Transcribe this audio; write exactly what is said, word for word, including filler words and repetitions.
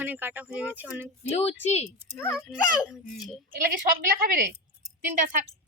এখানে কাটা হয়ে গেছে অনেক। লুচি। এখানে কাটা হচ্ছে। এগুলা কি সবগুলা খাবি রে? তিনটা থাক।